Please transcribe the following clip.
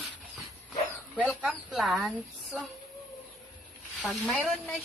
Welcome plants. Pag mayroon na